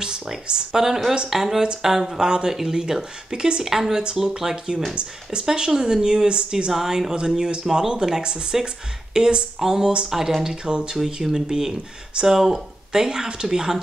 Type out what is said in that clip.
Slaves. But on Earth, androids are rather illegal because the androids look like humans, especially the newest design or the newest model, the Nexus 6, is almost identical to a human being. So they have to be hunted.